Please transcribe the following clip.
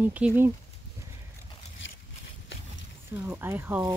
Kiwi. So I hope.